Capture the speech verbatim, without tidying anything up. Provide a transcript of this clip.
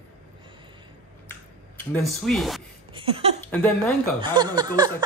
And then sweet. And then mango. I don't know, it goes like